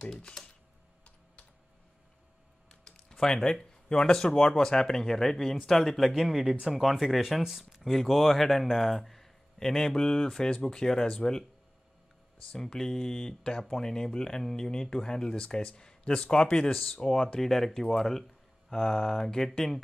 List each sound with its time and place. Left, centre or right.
2.7 s typing: centre
3.9 s speech: centre
6.1 s speech: centre
7.9 s speech: centre
12.5 s speech: centre